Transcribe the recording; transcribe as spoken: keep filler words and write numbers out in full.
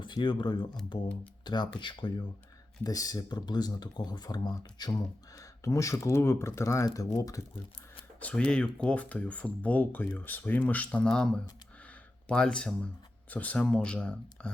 Фіброю або тряпочкою десь приблизно такого формату. Чому? Тому що коли ви протираєте оптику своєю кофтою, футболкою, своїми штанами, пальцями, це все може.